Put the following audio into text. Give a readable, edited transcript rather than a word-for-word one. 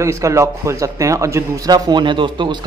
इसका लॉक खोल सकते हैं। और जो दूसरा फ़ोन है दोस्तों उसका